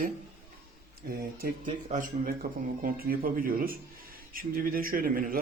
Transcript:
Tek tek açma ve kapama kontrolünü yapabiliyoruz. Şimdi bir de şöyle menü var.